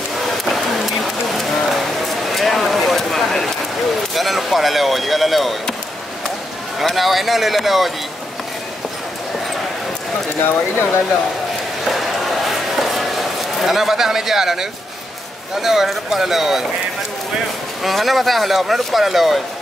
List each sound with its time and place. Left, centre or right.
0.5 s a sound: centre
4.1 s speech: centre
6.8 s speech: centre
10.3 s speech: left
11.9 s a sound: centre
15.6 s speech: centre
17.8 s speech: centre